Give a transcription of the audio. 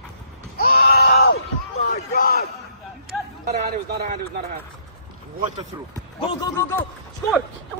Oh my God! Not a hand, it was not a hand, it was not a hand. What a throw. Go, go, go, go! Score!